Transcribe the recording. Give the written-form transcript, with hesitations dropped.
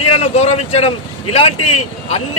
గౌరవించడం, ఇలాంటి అన్ని.